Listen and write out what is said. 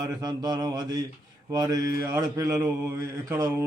వారి సంతానం అది, వారి ఆడపిల్లలు ఎక్కడ.